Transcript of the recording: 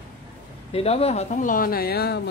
Thì đối với hệ thống loa này á,